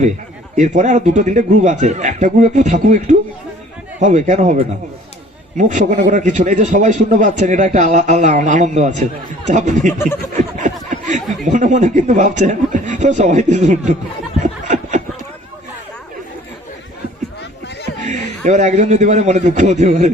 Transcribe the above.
এরপরে আরো দুটো তিনটে গ্রুপ আছে, একটা গ্রুপ একটু থাকুক, একটু হবে, কেন হবে না? মুখ শোকানো করার কিছু নেই। যে সবাই শূন্য পাচ্ছেন, এটা একটা আলাদা আনন্দ আছে, চাপ নেই। মনে মনে কিন্তু ভাবছেন তো সবাই তো শূন্য। এবার একজন যদি পারে মনে দুঃখ হতে পারে।